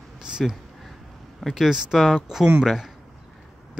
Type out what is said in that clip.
Sí. Aquí está cumbre.